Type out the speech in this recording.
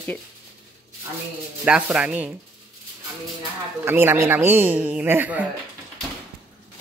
It? I mean, that's what I mean. I have to. I mean. But.